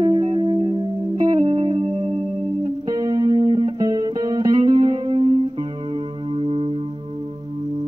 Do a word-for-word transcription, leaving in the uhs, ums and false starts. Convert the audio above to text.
(no speech)